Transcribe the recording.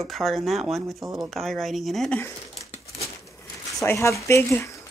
Car in that one with a little guy riding in it. So I have big